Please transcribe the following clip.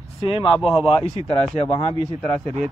Same आबो हवा इसी तरह से है, वहाँ भी इसी तरह से रेत।